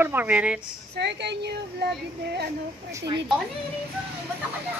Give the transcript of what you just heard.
More minutes. Sir, can you vlog it there, ano, 40 minutes? Oh, rito. Ba't ako na?